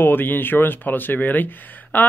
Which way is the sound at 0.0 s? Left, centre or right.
Left.